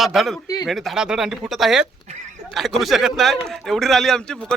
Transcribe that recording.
धड भेंडी धडाधड अंडी फुटत आहेत, काय करू शकत नाही. एवढी राहिली आमची फुकट.